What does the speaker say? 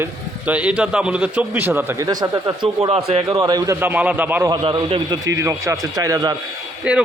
তো এটার দাম হলো 24,000 টাকা। এটার সাথে একটা চৌকোড়া আছে 11 আড়াই, ওইটার দাম আলাদা 12,000, ওইটার ভিতর 3D নকশা আছে 4,000 এরকম।